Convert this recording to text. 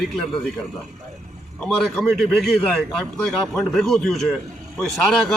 Declare નથી કરતા. અમારે કમિટી ભેગી થાય, આ ફંડ ભેગું થયું છે, કોઈ સારા.